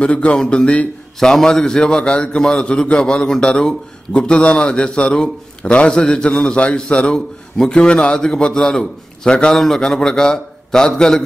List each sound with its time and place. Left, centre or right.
0.0 s a man's voice: left
1.2 s a man's voice: centre